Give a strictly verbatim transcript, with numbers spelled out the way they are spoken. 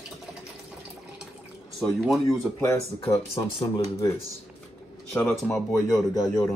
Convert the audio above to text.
So you wanna use a plastic cup, something similar to this. Shout out to my boy Yoda, got Yoda.